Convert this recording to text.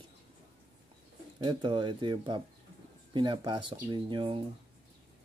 Ito yung pinapasok ninyong.